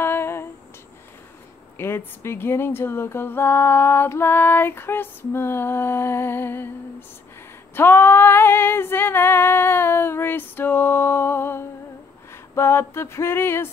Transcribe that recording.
It's beginning to look a lot like Christmas. Toys in every store, but the prettiest